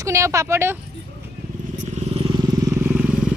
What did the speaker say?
కునేవు పాపడు.